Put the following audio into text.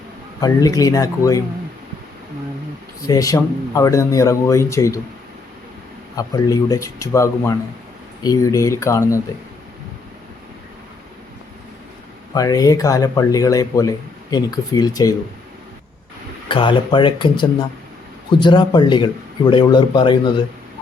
പള്ളി ക്ലീനാക്കുകയും ശേഷം അവിടെ നിന്ന് ഇറങ്ങുകയും ചെയ്തു. ആ പള്ളിയുടെ ചുറ്റുഭാഗമാണ് ഈ വീഡിയോയിൽ കാണുന്നത്. പഴയകാല പള്ളികളെ പോലെ എനിക്ക് ഫീൽ ചെയ്തു. കാലപ്പഴക്കം ചെന്ന ഹുജ്റ പള്ളികൾ ഇവിടെയുള്ളവർ പറയുന്നത്.